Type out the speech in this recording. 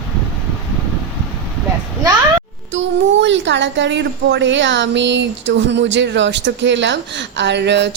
ব্যাস না। তুমুল কাড়াকাড়ির পরে আমি তরমুজের রস তো খেলাম, আর।